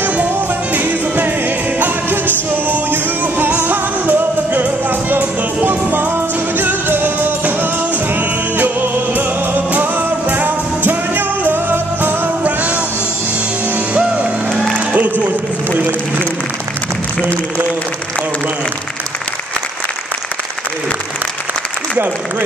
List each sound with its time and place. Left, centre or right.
0.7 s music: right
13.9 s music: right